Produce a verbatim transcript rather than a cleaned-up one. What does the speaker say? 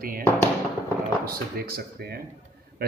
हैं, आप उससे देख सकते हैं।